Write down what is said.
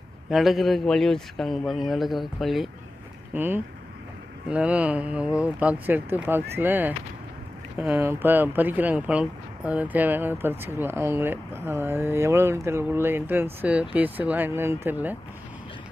நடக்கிறதுக்கு வழி வச்சுருக்காங்க பாருங்கள், நடக்கிறதுக்கு வழி. எல்லோரும் பாக்ஸ் எடுத்து பாக்ஸில் பறிக்கிறாங்க பழம். அதில் தேவையானதை பறிச்சுக்கலாம் அவங்களே. அது எவ்வளோன்னு தெரியல, உள்ள என்ட்ரன்ஸு ஃபீஸுலாம் என்னன்னு தெரில.